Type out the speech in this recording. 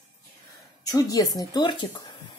Чудесный тортик.